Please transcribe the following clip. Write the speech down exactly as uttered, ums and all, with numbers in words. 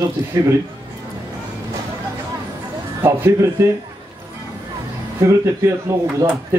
И фибри. А фибрите, фибрите пият много вода. Те